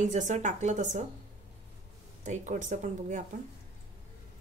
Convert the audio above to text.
जसं टाकलं तसं. तर इकडचं पण बघूया आपण.